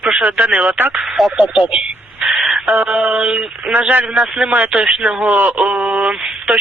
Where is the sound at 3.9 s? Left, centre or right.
Right.